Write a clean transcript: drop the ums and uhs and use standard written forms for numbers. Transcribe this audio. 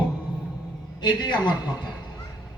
এটাই আমার কথা।